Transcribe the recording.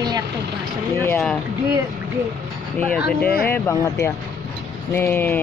Lihat tuh baksonya. Iya. Gede, gede. Iya, gede banget ya. Nih.